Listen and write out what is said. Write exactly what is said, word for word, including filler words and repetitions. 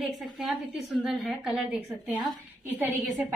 देख सकते हैं आप, इतनी सुंदर है, कलर देख सकते हैं आप इस तरीके से।